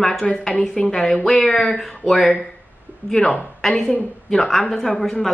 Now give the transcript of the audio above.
Match with anything that I wear or, you know, anything. You know, I'm the type of person that